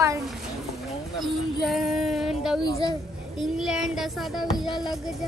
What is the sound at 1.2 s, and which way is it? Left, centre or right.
Music, centre.